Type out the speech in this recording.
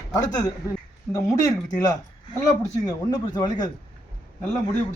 அடுத்தது அப்படி இந்த முடி இருக்குது பார்த்தீங்களா, நல்லா பிடிச்சிங்க, ஒன்றும் பிரச்சனை வலிக்காது. நல்லா முடியை பிடிச்சி.